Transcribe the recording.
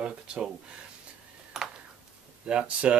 At all. That's